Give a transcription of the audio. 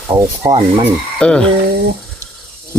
เอาค้อนมัน เออ